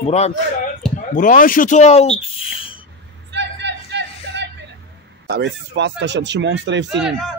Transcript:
Burak. Burak'ın şutu out. Davetsiz pas, taş atışı Monster FC'nin.